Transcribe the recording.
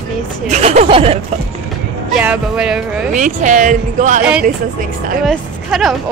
Here. Whatever. Yeah, but whatever. We can go other places next time. It was kind of